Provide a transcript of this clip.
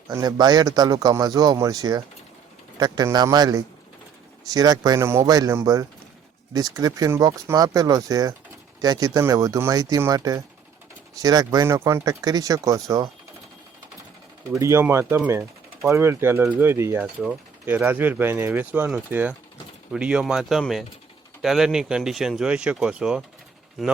અને બાયડ તાલુકામાં જોવા મળશે. ટ્રેક્ટરના માલિક ચિરાગભાઈનો mobile number description બોક્સમાં આપેલો છે, ત્યાંથી તમે વધુ માહિતી માટે ચિરાગભાઈનો કોન્ટેક્ટ કરી શકો છો. વિડીયોમાં તમે ફોર વ્હીલ ટેલર જોઈ રહ્યા છો, તે રાજવીરભાઈને વેચવાનું છે. વિડીયોમાં તમે ટેલરની કન્ડિશન જોઈ શકો છો.